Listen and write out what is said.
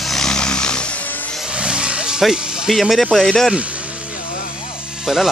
เฮ้ย พี่ยังไม่ได้เปิด idle เปิดแล้วเหรอ?